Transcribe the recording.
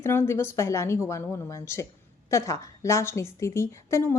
3 દિવસ પહેલાની હોવાનું અનુમાન છે તથા લાશની સ્થિતિ તેનું.